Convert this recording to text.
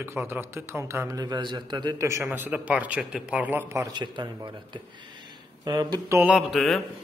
Kvadratdır, tam təmirli vəziyyətdədir. Döşəməsi də parketdir, parlaq parketdən ibarətdir. Bu dolabdır.